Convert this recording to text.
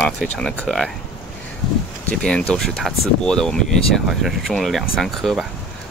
非常的可爱。这边都是它自播的，我们原先好像是种了2、3颗吧。